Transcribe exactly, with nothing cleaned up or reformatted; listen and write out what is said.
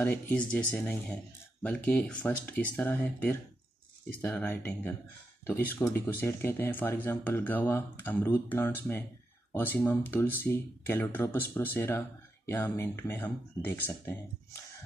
इस जैसे नहीं है, बल्कि फर्स्ट इस तरह है, फिर इस तरह राइट एंगल, तो इसको डिकोसेट कहते हैं। फॉर एग्जांपल गवा, अमरूद प्लांट्स में, ओसिमम, तुलसी, कैलोट्रोपस प्रोसेरा या मिंट में हम देख सकते हैं।